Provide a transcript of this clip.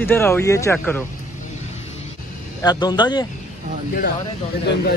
इधर आओ, ये चेक करो। ए दोंदा जे?